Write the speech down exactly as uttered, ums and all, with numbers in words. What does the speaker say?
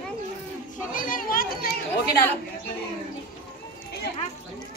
Okay.